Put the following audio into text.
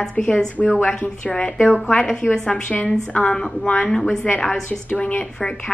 That's because we were working through it. There were quite a few assumptions. One was that I was just doing it for a